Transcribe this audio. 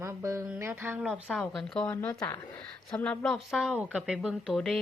มาเบิงแนวทางรอบเช้ากันก่อนเนาะจ้ะสำหรับรอบเช้าก็ไปเบิงตัวเด่